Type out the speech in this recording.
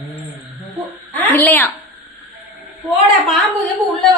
இல்லையா? போட பாம்பு கீம்பு உள்ள.